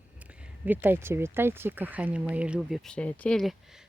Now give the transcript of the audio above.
Witajcie, witajcie, kochani moi lubi przyjaciele.